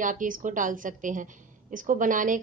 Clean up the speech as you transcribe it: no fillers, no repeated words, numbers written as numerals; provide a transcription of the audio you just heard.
आप ये इसको डाल सकते हैं। इसको बनाने।